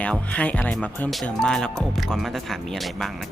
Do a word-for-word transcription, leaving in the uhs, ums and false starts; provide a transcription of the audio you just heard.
แล้วให้อะไรมาเพิ่มเติมบ้างแล้วก็อุปกรณ์มาตรฐานมีอะไรบ้างนะ